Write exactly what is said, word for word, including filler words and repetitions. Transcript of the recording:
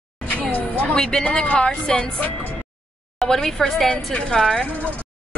We've been in the car since when we first got into the car.